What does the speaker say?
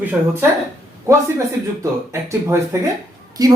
বিষয় হচ্ছে quasi passive যুক্ত অ্যাক্টিভ ভয়েস থেকে কিভাবে।